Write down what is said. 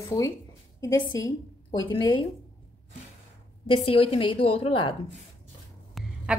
Fui e desci 8,5, desci 8,5 do outro lado.